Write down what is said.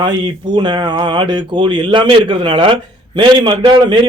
நாய், பூனை, ஆடு, கோழி எல்லாமே இருக்கிறதுனால மேரி